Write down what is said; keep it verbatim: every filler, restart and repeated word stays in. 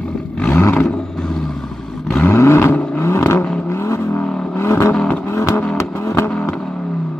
(no speech)